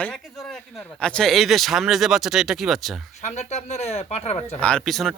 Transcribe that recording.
একই জোড়ার একই মায়ের বাচ্চা। আচ্ছা, এই যে সামনে যে বাচ্চাটা, এটা কি বাচ্চা? সামনেরটা আপনার পাঁঠার বাচ্চা ভাই। আর পিছনে?